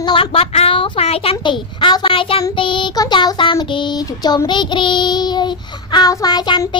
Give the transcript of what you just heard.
នាំបត់អោស្វាយចន្ទីអោស្វាយចន្ទីកូនចៅសាមគ្គីជួបជុំរីករាយអោស្វាយចន្ទី។